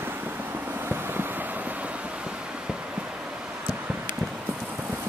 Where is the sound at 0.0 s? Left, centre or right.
Right.